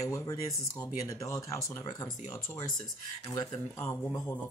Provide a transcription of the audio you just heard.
Whoever it is is going to be in the doghouse whenever it comes to y'all Tauruses. And we got the woman holding